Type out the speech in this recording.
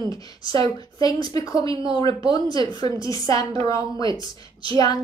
So things becoming more abundant from December onwards.